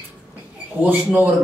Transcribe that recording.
કોષનો વર્ગ.